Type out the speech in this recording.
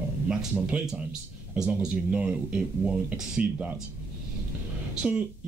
maximum playtimes, as long as you know it won't exceed that. So